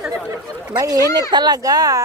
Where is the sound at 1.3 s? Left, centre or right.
Right.